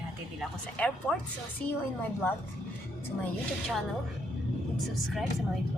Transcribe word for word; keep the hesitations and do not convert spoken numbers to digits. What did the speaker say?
Hatid nila ako sa airport. So, see you in my vlog, to my YouTube channel. Please subscribe sa my vlog.